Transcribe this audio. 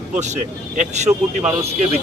ভারতবর্ষে 100 কোটি মানুষকে।